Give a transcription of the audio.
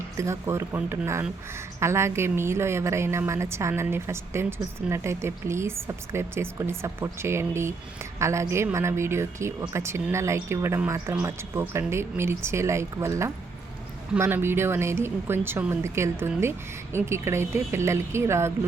కోరుకుంటున్నాను. అలాగే మీలో ఎవరైనా మన ఛానల్ని ఫస్ట్ టైం చూస్తున్నట్టయితే ప్లీజ్ సబ్స్క్రైబ్ చేసుకుని సపోర్ట్ చేయండి. అలాగే మన వీడియోకి ఒక చిన్న లైక్ ఇవ్వడం మాత్రం మర్చిపోకండి. మీరు ఇచ్చే లైక్ వల్ల మన వీడియో అనేది ఇంకొంచెం ముందుకెళ్తుంది. ఇంక ఇక్కడైతే పిల్లలకి రాగులు.